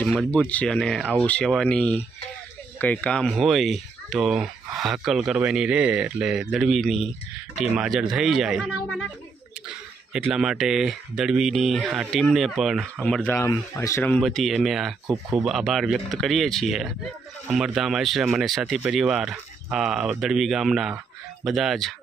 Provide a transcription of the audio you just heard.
મજબૂત છે અને આવું સેવાની કંઈ કામ હોય તો હાકલ કરવાની રહે એટલે દળવીની ટીમ હાજર થઈ જાય. એટલા માટે દળવીની આ ટીમને પણ અમરધામ આશ્રમ વતી અમે ખૂબ ખૂબ આભાર વ્યક્ત કરીએ છીએ. અમરધામ આશ્રમ અને સાથી પરિવાર આ દળવી ગામના બધા જ.